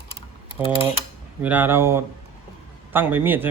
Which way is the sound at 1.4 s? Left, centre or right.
Centre.